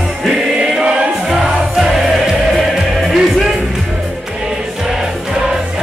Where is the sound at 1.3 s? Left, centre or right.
Centre.